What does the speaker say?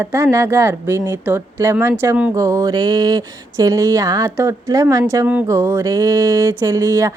తన గర్భిణి తొట్లె మంచం గోరే చెలియా, తొట్లె మంచం గోరే చెలియా.